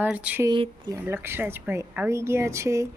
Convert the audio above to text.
છે ત્યાં લક્ષરાજભાઈ આવી ગયા છે.